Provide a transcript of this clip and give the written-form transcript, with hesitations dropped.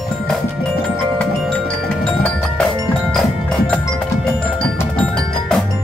(no speech)